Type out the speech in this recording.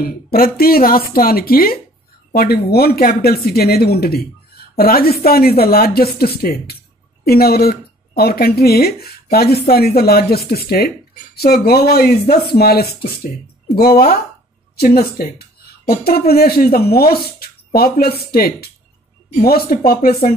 ప్రతి రాష్ట్రానికి వాటి own capital city అనేది ఉంటుంది. Rajasthan is the largest state in our country. Rajasthan is the largest state. So Goa is the smallest state. Goa చిన్న state. Uttar Pradesh is the most popular state. Most populous.